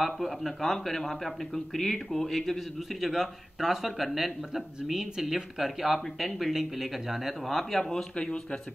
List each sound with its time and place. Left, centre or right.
0.0 s speech: centre
3.0 s speech: centre
7.9 s speech: left